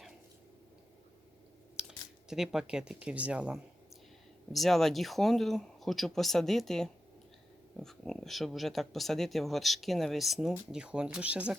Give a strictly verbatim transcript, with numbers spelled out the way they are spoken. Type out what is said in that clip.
Три пакетики взяла. Взяла діхондру, хочу посадити, щоб вже так посадити в горшки на весну. Діхондру ще.